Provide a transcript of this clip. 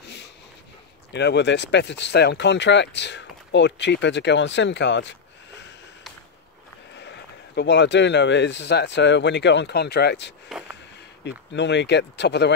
You know, whether it's better to stay on contract or cheaper to go on SIM card. But what I do know is that when you go on contract, you normally get the top of the